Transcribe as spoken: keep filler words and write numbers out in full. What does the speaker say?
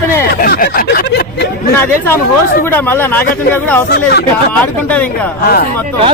నాకు తెలిసి ఆమె హోస్ట్ కూడా మళ్ళా నాగార్జున గారు కూడా అవసరం లేదు, ఇంకా ఆడుకుంటారు ఇంకా హౌస్ మొత్తం.